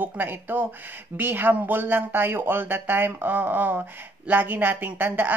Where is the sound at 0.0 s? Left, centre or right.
Right.